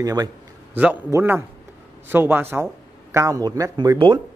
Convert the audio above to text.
Nhà mình rộng 45, sâu 36, cao 1m14.